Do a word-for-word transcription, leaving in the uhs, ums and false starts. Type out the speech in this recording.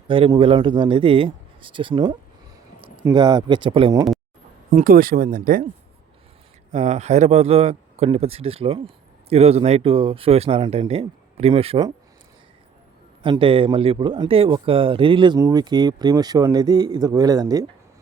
వేరే మూవీ ఎలా ఉంటుంది అనేది సిచ్యువేషన్ ఇంకా ఇప్పటికే చెప్పలేము. ఇంకో విషయం ఏంటంటే, హైదరాబాద్లో కొన్ని పెద్ద సిటీస్లో ఈరోజు నైట్ షో వేసినారంటే అండి, ప్రీమియర్ షో. అంటే మళ్ళీ ఇప్పుడు అంటే ఒక రీ రిలీజ్ మూవీకి ప్రీమియర్ షో అనేది ఇది ఒక వేయలేదండి.